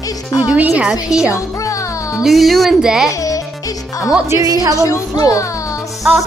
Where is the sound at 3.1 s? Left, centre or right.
Left.